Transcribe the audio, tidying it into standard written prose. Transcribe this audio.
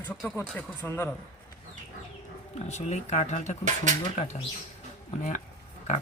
শুক্তো করতে খুব সুন্দর হবে। আসলে কাঁঠালটা খুব সুন্দর কাঁঠাল, মানে।